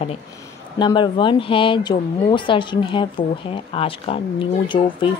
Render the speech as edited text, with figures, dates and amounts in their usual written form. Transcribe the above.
करें। नंबर 1 है जो मोस्ट सर्चिंग है वो है आज का न्यू जो।